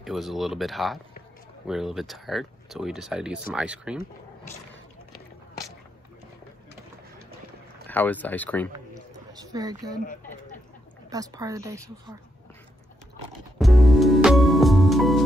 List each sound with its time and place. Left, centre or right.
0.0 s speech: centre
7.9 s speech: centre
8.7 s a sound: centre
10.0 s a sound: left
11.1 s a woman's voice: centre
13.3 s music: centre